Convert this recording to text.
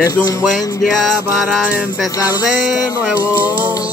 Es un buen día para empezar de nuevo.